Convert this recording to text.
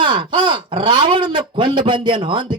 ರಾವಣನ ಕೊಂದು ಬಂದೇನೋ ಅಂತ.